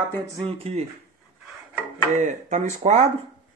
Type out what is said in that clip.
Batentezinho aqui tá no esquadro.